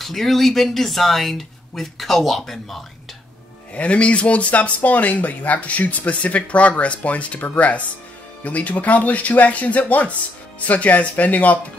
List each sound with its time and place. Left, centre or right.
0.0 s speech: centre
3.7 s speech: left